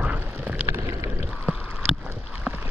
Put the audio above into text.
(no speech)